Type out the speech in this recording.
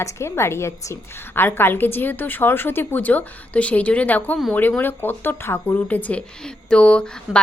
আজকে বাড়ি যাচ্ছি। আর কালকে যেহেতু সরস্বতী পুজো, তো সেই জন্য দেখো মোড়ে মোড়ে কত ঠাকুর উঠেছে। তো।